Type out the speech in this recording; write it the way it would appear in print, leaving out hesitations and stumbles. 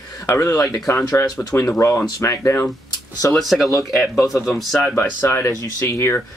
I really like the contrast between the Raw and SmackDown. So let's take a look at both of them side by side, as you see here.